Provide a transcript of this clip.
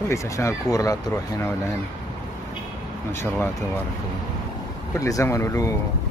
كويس عشان الكورة لا تروح هنا ولا هنا. ما شاء الله تبارك الله، كل زمن وله.